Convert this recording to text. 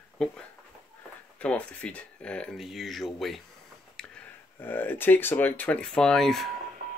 Oh, come off the feed in the usual way. It takes about 25.